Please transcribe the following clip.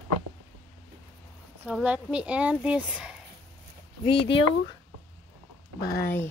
So let me end this video. Bye.